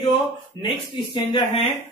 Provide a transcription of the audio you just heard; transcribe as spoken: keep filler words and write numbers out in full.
जो next stanza है।